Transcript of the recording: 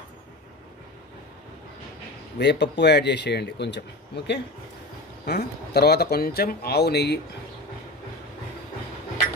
వేపప్పు add చేసేయండి కొంచెం. Okay, తర్వాత కొంచెం ఆవు నెయ్యి.